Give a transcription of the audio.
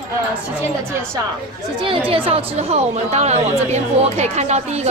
时间的介绍，时间的介绍之后，我们当然往这边拨，可以看到第一个。